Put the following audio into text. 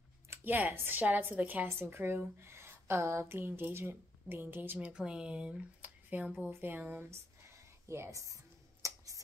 Yes, shout out to the cast and crew of the Engagement Plan, Filmpool Films. Yes.